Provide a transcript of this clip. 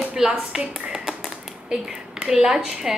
Plastic एक clutch है।